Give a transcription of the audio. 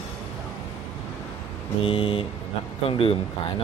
มีเครื่องดื่มขายนะ